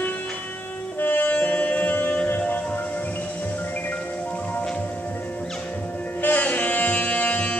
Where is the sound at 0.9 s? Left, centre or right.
Left.